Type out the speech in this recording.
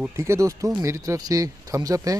ठीक है दोस्तों, मेरी तरफ से थम्स अप है।